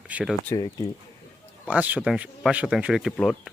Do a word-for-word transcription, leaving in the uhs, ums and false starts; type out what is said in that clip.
সেটা হচ্ছে একটি পাঁচ শতাংশ পাঁচ শতাংশের একটি প্লট।